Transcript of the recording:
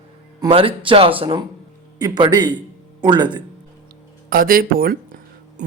மரிச்சாசனம் இப்படி உள்ளது. அதேபோல்.